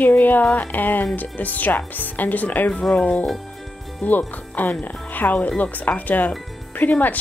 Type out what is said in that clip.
Interior and the straps, and just an overall look on how it looks after pretty much